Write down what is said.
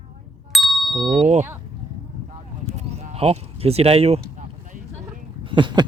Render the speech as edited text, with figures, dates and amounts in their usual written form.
โอ้ เอาคือสิได้อยู่